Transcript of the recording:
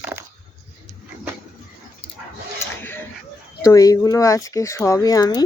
তো এইগুলো আজকে সবই আমি।